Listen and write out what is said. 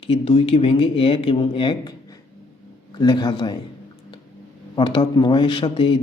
কি 2কে ভেঙে 1 এবং 1 লেখা যায়, অর্থাৎ 9-এর সাথে এই।